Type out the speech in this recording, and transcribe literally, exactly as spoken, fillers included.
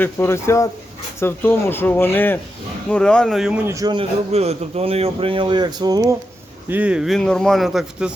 Поросят, це в тому, що вони, ну, реально йому нічого не зробили. Тобто вони його прийняли як свого, і він нормально так втис.